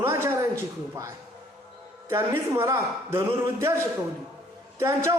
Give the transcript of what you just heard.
द्रोणाचार्यांची कृपा आहे. त्यांनीच मला धनुर्विद्या शिकवली. त्यांच्या.